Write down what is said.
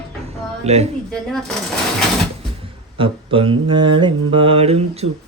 അല്ലേ? അപ്പങ്ങളെമ്പാടും.